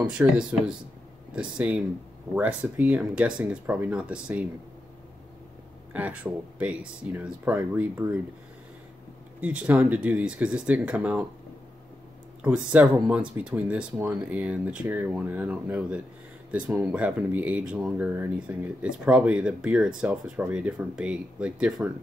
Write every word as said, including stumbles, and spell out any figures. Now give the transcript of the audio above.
I'm sure this was the same recipe. I'm guessing it's probably not the same actual base. You know, it's probably rebrewed each time to do these, because this didn't come out. It was several months between this one and the cherry one, and I don't know that this one happened to be aged longer or anything. It's probably, the beer itself is probably a different bait, like different.